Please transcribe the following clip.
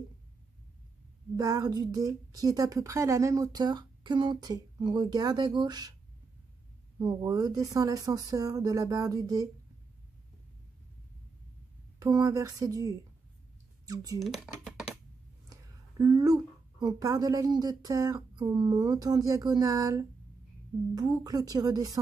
Barre du D qui est à peu près à la même hauteur que mon T. On regarde à gauche, on redescend l'ascenseur de la barre du D, pont inversé du U, du loup. On part de la ligne de terre, on monte en diagonale, boucle qui redescend.